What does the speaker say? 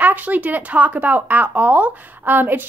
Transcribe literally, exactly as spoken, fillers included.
Actually didn't talk about at all. Um, it's